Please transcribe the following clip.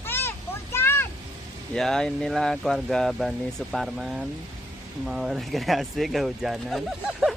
Hujan. Ya, inilah keluarga Bani Suparman mau rekreasi kehujanan.